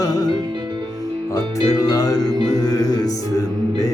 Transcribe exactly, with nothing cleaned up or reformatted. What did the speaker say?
Hatırlar mısın?